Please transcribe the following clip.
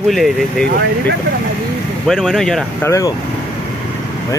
Y le digo. Listo. Pero me dice. Bueno, señora, hasta luego.